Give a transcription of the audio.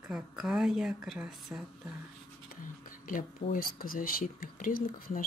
Какая красота! Так, для поиска защитных признаков.